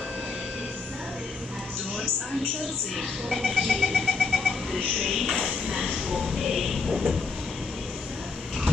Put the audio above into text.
Doors are closing. The train at platform A.